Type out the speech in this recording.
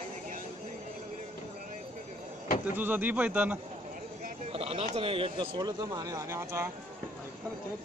ते तुझा दीप आहे ना. आता अनाच नाही, एकदा सोडलं तर आणि आता.